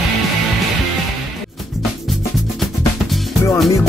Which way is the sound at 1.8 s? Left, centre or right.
Centre.